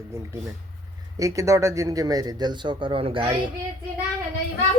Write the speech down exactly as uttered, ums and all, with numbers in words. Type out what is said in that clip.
જિંદગી में એક દોઢ જિંદગી में રે જલસો કરવાનું ગાડી. વેચી ના હે ને.